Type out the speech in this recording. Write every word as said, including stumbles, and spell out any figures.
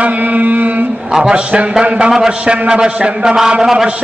अपश्यन्तम् तमपश्यन्न पश्यन्तमातमपश्य।